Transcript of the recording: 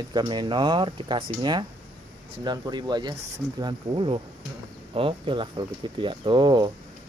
Juga menor dikasihnya 90.000 aja. 90. Oke lah kalau begitu ya tuh.